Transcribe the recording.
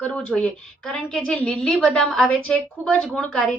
કરવું જોઈએ, કારણ કે જે લીલી બદામ આવે છે ખૂબ જ ગુણકારી.